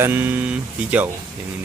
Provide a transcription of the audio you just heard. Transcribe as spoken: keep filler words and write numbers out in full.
Dan hijau yang ini.